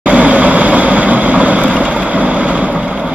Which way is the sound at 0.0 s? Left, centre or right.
Right.